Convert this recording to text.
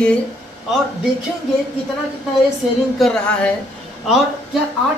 और देखेंगे कितना कितना ये शेयरिंग कर रहा है और क्या 8।